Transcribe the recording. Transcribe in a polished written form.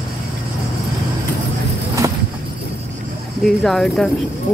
These are the